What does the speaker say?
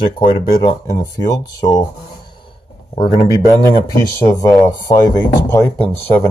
It quite a bit in the field, so we're going to be bending a piece of 5/8 pipe and 7.